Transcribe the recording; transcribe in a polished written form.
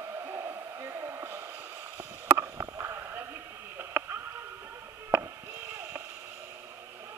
Good girl. Oh, I love your fajitas. I love your fajitas.